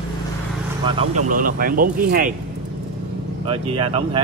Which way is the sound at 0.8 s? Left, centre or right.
Centre.